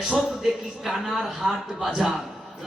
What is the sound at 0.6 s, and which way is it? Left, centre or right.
Speech, centre.